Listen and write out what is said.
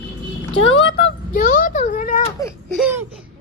જોવો તો, જોવો તો ખરા.